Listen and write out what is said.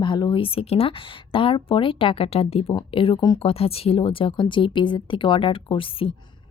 ভালো হয়েছে কিনা, তারপরে টাকাটা দিব, এরকম কথা ছিল যখন যেই পেজের থেকে অর্ডার করছি।